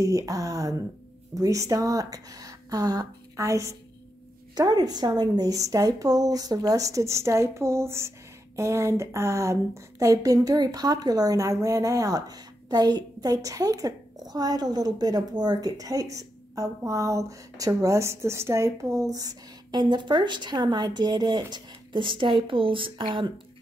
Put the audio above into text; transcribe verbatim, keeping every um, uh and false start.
Um, restock. Uh, I started selling these staples, the rusted staples, and um, they've been very popular, and I ran out. They, they take a, quite a little bit of work. It takes a while to rust the staples, and the first time I did it, the staples, um,